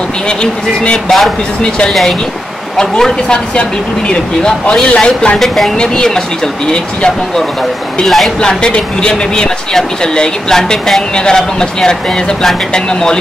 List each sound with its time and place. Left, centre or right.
0.4 s speech: centre
1.9 s speech: centre
8.0 s speech: centre
8.4 s speech: centre